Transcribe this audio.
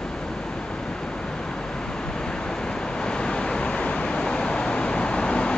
(no speech)